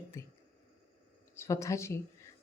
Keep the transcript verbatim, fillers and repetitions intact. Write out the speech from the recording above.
शकते. स्वतःची.